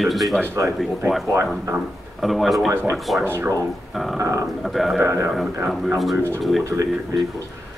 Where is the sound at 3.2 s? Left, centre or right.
Right.